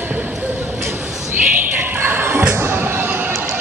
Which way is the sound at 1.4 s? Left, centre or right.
Right.